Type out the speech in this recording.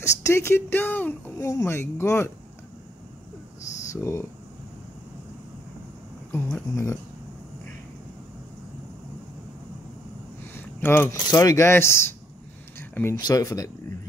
Just take it down. Oh my god. So, oh what? Oh my god. Oh, sorry guys. I mean, sorry for that.